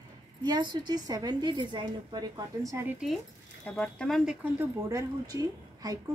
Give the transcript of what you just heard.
ଇଏ ଆସୁଛି 7D design ଉପରେ କଟନ୍ ଶାଢ଼ୀଟି। ତ ବର୍ତ୍ତମାନ ଦେଖନ୍ତୁ, ବର୍ଡର ହେଉଛି ହାଇକୋ।